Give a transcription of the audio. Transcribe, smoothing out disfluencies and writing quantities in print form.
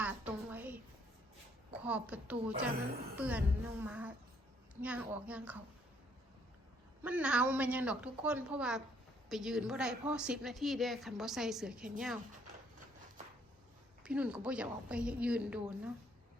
ตรงไว้ ขอบประตูจ้ะมันเปื้อนน้องหมา ย่างออกย่างเข้า มันหนาวมันยังดอกทุกคน เพราะว่าไปยืนบ่ได้พอ10 นาทีเด้คันบ่ใส่เสื้อแขนยาว พี่นุ่นก็บ่อยากออกไปยืนโดนเนาะ